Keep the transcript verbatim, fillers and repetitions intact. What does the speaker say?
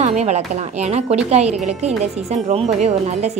எல்லாமே வளர்க்கலாம். ஏன்னா கொடி காய்கறிகளுக்கு இந்த சீசன் ரொம்பவே ஒரு நல்ல சீசன்.